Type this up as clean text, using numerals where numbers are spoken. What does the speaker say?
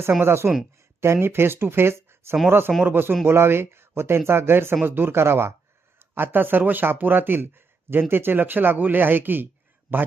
समज असून त्यांनी face to face, समोरासमोर बसून बोलावे व त्यांचा गैरसमज दूर करावा. आता सर्व शहापुरातील जनतेचे लक्ष लागले आहे की.